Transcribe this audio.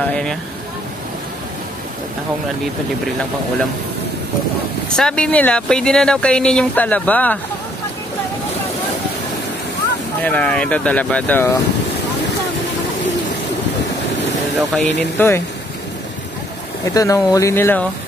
Ayan nga. Tahong nandito, libre lang pang ulam. Sabi nila, pwede na daw kainin yung talaba. Ayan na, ito talaba to. Pwede daw kainin to eh. Ito, nanguhuli nila oh.